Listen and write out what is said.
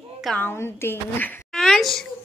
Counting.